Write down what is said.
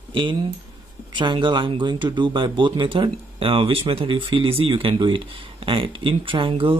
In triangle I'm going to do by both method, which method you feel easy you can do it. And in triangle